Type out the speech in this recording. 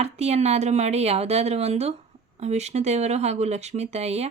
ಆರತಿಯನ್ನಾದರೂ ಮಾಡಿ, ಯಾವುದಾದ್ರೂ ಒಂದು ವಿಷ್ಣು ದೇವರು ಹಾಗೂ ಲಕ್ಷ್ಮೀ ತಾಯಿಯ.